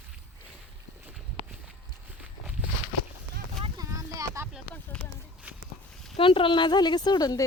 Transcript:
Control नाही झाले की सोडून दे.